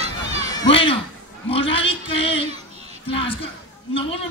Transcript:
Bueno, mos ha dit que ell, clar, és que no mos.